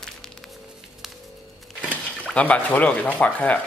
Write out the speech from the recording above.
咱把调料给它化开。